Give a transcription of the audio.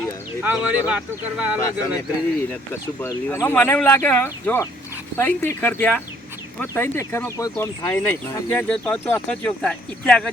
આ વળી વાતો કરવા અલગ અલગ. નીકળી દીધી ને કશું ભરલી. આમાં મને એવું લાગે હે, જો ત્રણ દેખર થયા, હવે ત્રણ દેખરમાં કોઈ કોમ થાય નહીં. અત્યારે જે પાછો ચોથો જ યોગ થાય ઇત્યા આગળ.